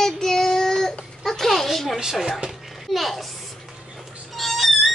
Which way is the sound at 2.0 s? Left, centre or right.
Centre.